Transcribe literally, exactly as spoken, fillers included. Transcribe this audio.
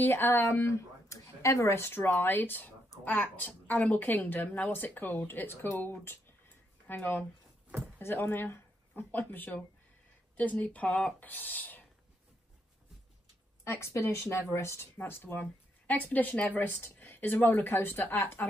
Um, Everest ride at Animal Kingdom. Now, what's it called? It's called, hang on, is it on here? I'm not even sure. Disney Parks Expedition Everest. That's the one. Expedition Everest is a roller coaster at Animal